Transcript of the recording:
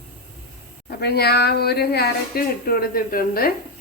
അപ്പോൾ ഞാൻ ഒരു ക്യാരറ്റ് ഇട്ട് കൊടുത്തിട്ടുണ്ട്.